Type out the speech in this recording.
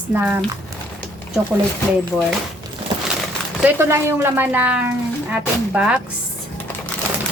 Na chocolate flavor. So, ito lang yung laman ng ating box.